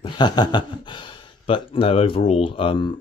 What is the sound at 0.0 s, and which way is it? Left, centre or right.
Speech, centre.